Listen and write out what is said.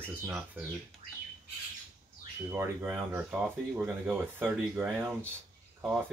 This is not food. We've already ground our coffee. We're going to go with 30 grams coffee.